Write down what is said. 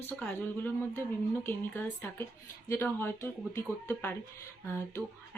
কাজলগুলোর মধ্যে বিভিন্ন কেমিক্যালস থাকে যেটা হয়তো ক্ষতি করতে পারে। তো।